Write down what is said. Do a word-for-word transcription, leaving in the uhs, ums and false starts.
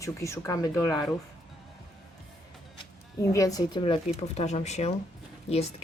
Kciuki, szukamy dolarów. Im więcej, tym lepiej, powtarzam się. Jest.